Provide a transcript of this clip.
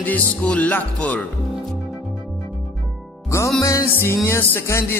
School, Lakhpur. Government Senior Secondary.